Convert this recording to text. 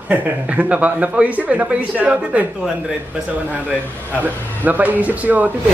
Napaisip si Otit eh. 200, basta 100 up. Napaisip si Otit eh.